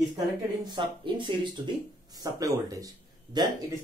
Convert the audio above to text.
Is connected in series to the supply voltage. Then it is